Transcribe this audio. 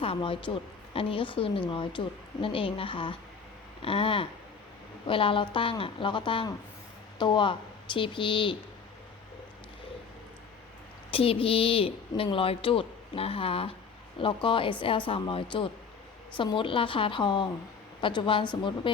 300 จุด อันนี้ก็คือ 100 จุดนั่นเองนะคะ เวลาเราตั้งอ่ะ เราก็ตั้งตัว TP 100 จุดนะคะ แล้วก็ SL 300 จุด สมมุติราคาทอง ปัจจุบันสมมุติว่าเป็น